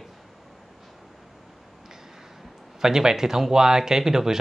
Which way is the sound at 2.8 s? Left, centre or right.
Centre.